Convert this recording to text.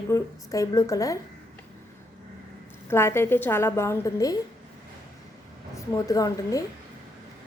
Sky blue colour. Cloth అయితే చాలా బాగుంటుంది, స్మూత్గా ఉంటుంది.